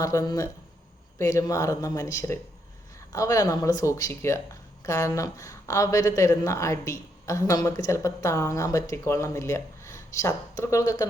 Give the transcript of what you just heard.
മറന്ന് പെരുമാറുന്ന മനുഷ്യർ, അവരെ നമ്മൾ സൂക്ഷിക്കുക. കാരണം അവർ തരുന്ന അടി അത് നമുക്ക് ചിലപ്പോൾ താങ്ങാൻ പറ്റിക്കൊള്ളണമെന്നില്ല. ശത്രുക്കൾക്കൊക്കെ.